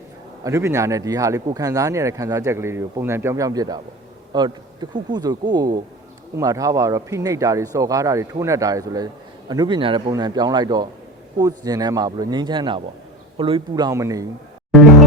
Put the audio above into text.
အနုပညာနဲ့ဒီဟာလေးကိုခံစားနေရတဲ့ခံစားချက်ကလေးတွေကိုပုံစံပြောင်းပြောင်းပြစ်တာပေါ့။အော်တခုခုဆိုကိုကိုဥမာထားပါတော့ဖိနှိပ်တာတွေစော်ကားတာတွေထိုးနှက်တာတွေဆိုလဲအနုပညာနဲ့ပုံစံပြောင်းလိုက်တော့ကိုယ်ရင်ထဲမှာဘလို့ငြိမ်းချမ်းတာပေါ့။ဟိုလိုကြီးပူလောင်မနေဘူး။